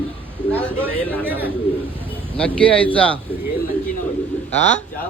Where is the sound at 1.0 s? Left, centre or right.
Centre.